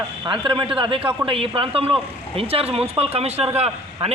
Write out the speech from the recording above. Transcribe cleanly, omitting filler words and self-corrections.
ఆంతర్యం ఏంటిది? అదే కాకుండా ఈ ప్రాంతంలో ఇన్ఛార్జ్ మున్సిపల్ కమిషనర్గా అనేక